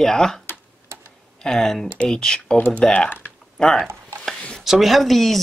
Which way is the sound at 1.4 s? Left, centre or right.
Centre.